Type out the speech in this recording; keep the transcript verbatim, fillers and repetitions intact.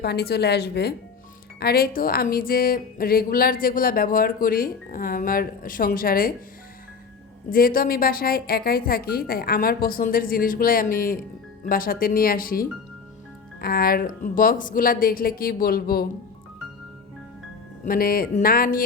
পানি চলে আসবে। আর এই তো আমি যে রেগুলার যেগুলো ব্যবহার করি আমার সংসারে, যেহেতু আমি বাসায় একাই থাকি তাই আমার পছন্দের জিনিসগুলাই আমি বাসাতে নিয়ে আসি। আর বক্সগুলা দেখলে কি বলবো, মানে না নিয়ে।